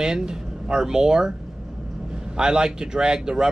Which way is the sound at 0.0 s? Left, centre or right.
Right.